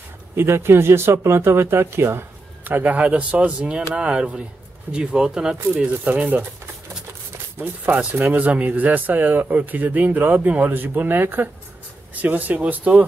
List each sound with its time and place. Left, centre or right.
0.4 s speech: right; by 5.6 s centre
5.8 s speech: right
7.5 s speech: right